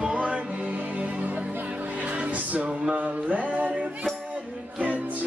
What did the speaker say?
Morning, so my letter better get to.